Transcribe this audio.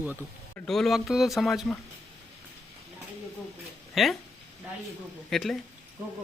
હતું. ઢોલ વાગતો હતો સમાજમાં? હે, એટલે?